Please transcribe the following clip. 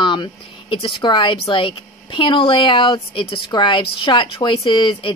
It describes like panel layouts, it describes shot choices, it